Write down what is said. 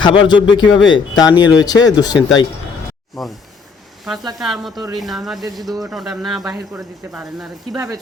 খাবার জুটবে কিভাবে তা নিয়ে রয়েছে দুশ্চিন্তায়। 5 লাখ টাকার মতো ঋণ আমাদের যদি অটোটা না বাহির করে দিতে পারেন আর কিভাবে।